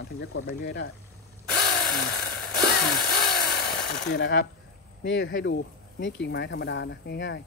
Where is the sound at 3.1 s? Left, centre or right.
Left.